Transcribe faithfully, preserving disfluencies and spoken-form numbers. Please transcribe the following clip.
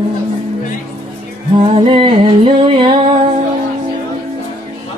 Hallelujah.